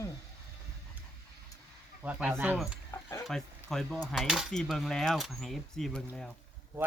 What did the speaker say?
ผัวเก่า ข่อยโซ่ ข่อยบ่ให้ FC เบิ่งแล้ว ข่อยให้ FC เบิ่งแล้ว ผัว